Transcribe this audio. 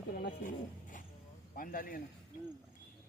पानी डालिए ना।